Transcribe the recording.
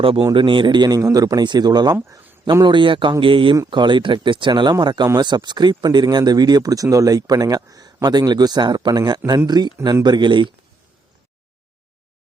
தொடர்பு கொண்டு நேரடியாக நீங்கள் வந்து விற்பனை செய்து கொள்ளலாம். நம்மளுடைய காங்கேயம் காலை டிராக்டர்ஸ் சேனலை மறக்காமல் சப்ஸ்கிரைப் பண்ணிடுங்க. அந்த வீடியோ பிடிச்சிருந்தோ லைக் பண்ணுங்கள், மற்றவங்களுக்கு ஷேர் பண்ணுங்கள். நன்றி நண்பர்களே.